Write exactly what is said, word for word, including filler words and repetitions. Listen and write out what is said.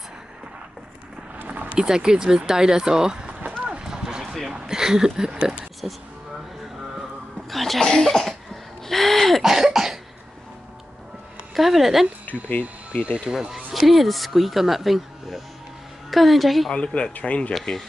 It's a Christmas dinosaur. See him. Come on, Jackie. Look. Go have a look then. Two p, p a day to run. Can you hear the squeak on that thing? Yeah. Go on then, Jackie. Oh, look at that train, Jackie.